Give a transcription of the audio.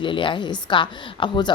आहेस का? अहो.